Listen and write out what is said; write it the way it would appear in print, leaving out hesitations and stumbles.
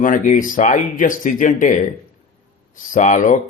మనకి సాయుజ్య స్థితి అంటే సాలోక్య.